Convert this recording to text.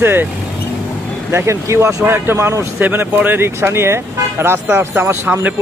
দেখেন কি অসহায় একটা মানুষ, সেভেনে পড়ে রিক্সা নিয়ে রাস্তা আসছে, আমার সামনে।